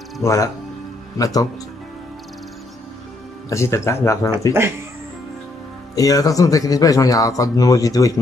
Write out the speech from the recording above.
Voilà, ma tante. Merci Tata, de la représenter. Et attention, ne t'inquiétez pas, il y aura encore de nombreuses vidéos avec.